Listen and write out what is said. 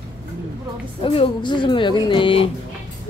여기 옥수수물 여기 있네.